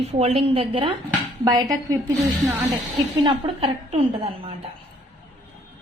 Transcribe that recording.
Folding దగ్గర బయటకు విప్పి చూసిన, అంటే తిప్పినప్పుడు కరెక్ట్ ఉంటుంది అనమాట.